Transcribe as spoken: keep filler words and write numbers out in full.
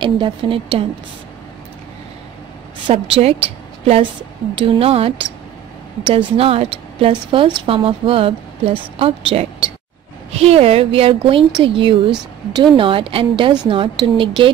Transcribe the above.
Indefinite tense. Subject plus do not, does not plus first form of verb plus object. Here we are going to use do not and does not to negate.